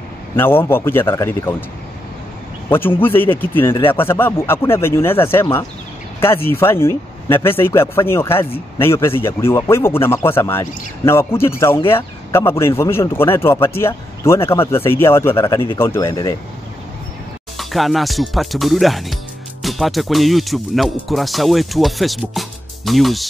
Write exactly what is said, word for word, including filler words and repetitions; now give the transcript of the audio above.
Na waomba wakuja Tharaka Nithi County wachunguze ile kitu inaendelea, kwa sababu hakuna venye unaweza sema kazi ifanywi na pesa iko ya kufanya hiyo kazi na hiyo pesa ijakuliwa. Kwa hivyo kuna makosa mahali, na wakuje, tutaongea. Kama kuna information tuko nayo tuwapatia, tuone kama tutasaidia watu wa Tharaka Nithi County waendelee. Kaa nasi upate burudani. Tupate kwenye YouTube na ukurasa wetu wa Facebook News.